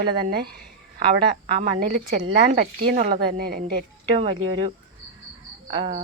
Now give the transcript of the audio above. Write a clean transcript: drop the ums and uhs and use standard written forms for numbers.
അതുപോലെ തന്നെ അവിടെ ആ മണ്ണിൽ ചെല്ലാൻ പറ്റിയെന്നുള്ളത് തന്നെ എന്റെ ഏറ്റവും വലിയൊരു.